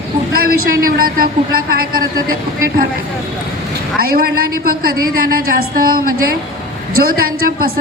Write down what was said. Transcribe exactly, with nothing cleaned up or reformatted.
कुठला विषय निवडायचा, कुठला काय करायचं ते तुम्ही ठरवायचं असतं. आई वडिलांनी पण कधी त्यांना जास्त म्हणजे जो त्यांच्या पसंत.